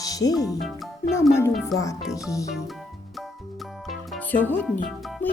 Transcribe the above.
Ще й намалювати її. Сьогодні ми